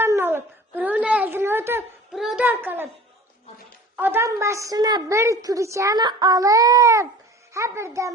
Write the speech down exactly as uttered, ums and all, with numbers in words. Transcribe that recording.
Alıp, birovni elini o'tib, birovdan qolib. Odam boshına bir kurkani olib, har birdan.